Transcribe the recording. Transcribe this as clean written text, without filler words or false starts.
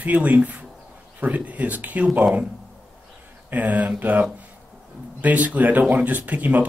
Feeling for his keelbone, and basically I don't want to just pick him up